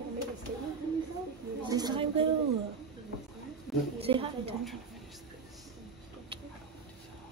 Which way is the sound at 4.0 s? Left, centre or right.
Right.